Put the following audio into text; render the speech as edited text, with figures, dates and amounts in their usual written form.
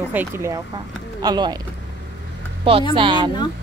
หนูเคยกินแล้วค่ะ อร่อย ปลอดสาร เนื้อมันแน่นเนาะ